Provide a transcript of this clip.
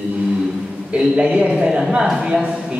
La idea está de las mafias, que